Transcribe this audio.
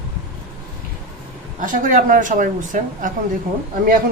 আশা করি আপনারা সবাই বুঝছেন। এখন দেখুন, আমি এখন